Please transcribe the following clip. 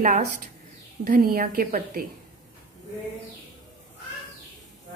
Last धनिया के पत्ते।